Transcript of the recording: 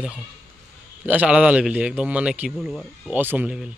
দেখো জাস্ট আলাদা লেভেলের একদম, মানে কি বলবো আর, অসম লেভেল।